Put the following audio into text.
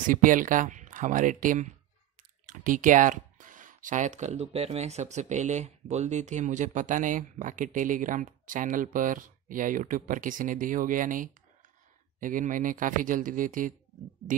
CPL का हमारी team TKR शायद कल दोपहर में सबसे पहले बोल दी थी, मुझे पता नहीं बाकी टेलीग्राम चैनल पर या यूट्यूब पर किसी ने दी होगी या नहीं, लेकिन मैंने काफ़ी जल्दी दी थी।